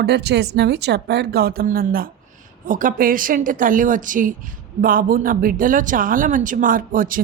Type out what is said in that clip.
Order చేసినవి చెప్పాడు గౌతమ్ నందా. ఒక పేషెంట్ తల్లి వచ్చి, బాబు నా బిడ్డలో చాలా మంచి మార్పు వచ్చింది.